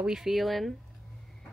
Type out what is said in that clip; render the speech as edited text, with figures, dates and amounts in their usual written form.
We feeling?